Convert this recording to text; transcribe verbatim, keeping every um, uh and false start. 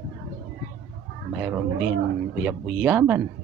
Mayroon din uyab-uyaban.